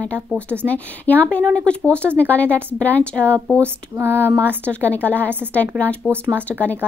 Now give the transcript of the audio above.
Of posters ने। यहाँ पे इन्होंने कुछ पोस्टर्स निकाले, that's branch post master का निकाला है, assistant branch post master का निकाला।